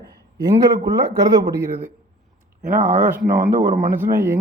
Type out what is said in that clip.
எங்களுக்குள்ளே கருதப்படுகிறது. ஏன்னா ஆகர்ஷணம் வந்து ஒரு மனுஷனை.